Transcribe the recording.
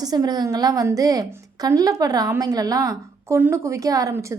மிருகங்கள்லாம் வந்து கண்ணில் படுற ஆமைங்களெல்லாம் கொன்று குவிக்க ஆரம்பிச்சது.